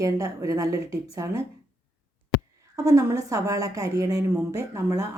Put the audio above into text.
ഒരു നല്ലൊരു ടിപ്സാണ്. അപ്പം നമ്മൾ സവാളയൊക്കെ അരിയണതിന് മുമ്പേ നമ്മൾ